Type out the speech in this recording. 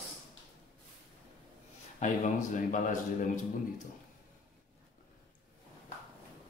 Aí vamos ver, a embalagem dele é muito bonita.